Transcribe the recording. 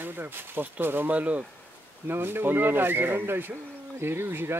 कस्तो रमाइलो।